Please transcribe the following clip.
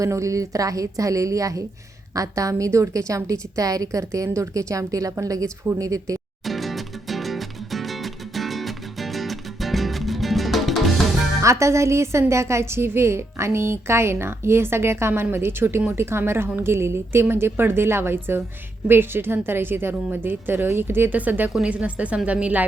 बनवलेली तर आहे, झालेली आहे. आता मी दोडक्याच्या आमटीची तयारी करते आणि दोडक्याच्या आमटीला पण लगेच फोडणी देते. आता झाली संध्याकाळची वेळ आणि काय आहे ना, हे सगळ्या कामांमध्ये छोटी मोठी कामं राहून गेलेली, ते म्हणजे पडदे लावायचं, बेडशीट अंतरायची त्या रूममध्ये. तर इकडे तर सध्या कोणीच नसतं, समजा मी लाईव्ह.